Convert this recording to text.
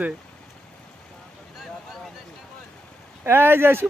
এই যে।